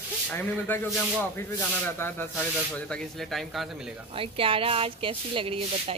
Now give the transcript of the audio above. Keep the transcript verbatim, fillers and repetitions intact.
Time नहीं मिलता क्योंकि हमको ऑफिस में जाना रहता है दस साढ़े दस बजे तक, इसलिए टाइम कहाँ से मिलेगा। और क्यारा आज कैसी लग रही है बताइए।